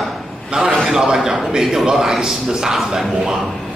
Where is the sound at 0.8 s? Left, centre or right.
Centre.